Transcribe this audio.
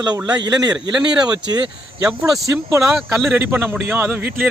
உள்ள இளநீரை வச்சு எவ்வளோ சிம்பிளாக கல் ரெடி பண்ண முடியும், அதுவும் வீட்லேயே.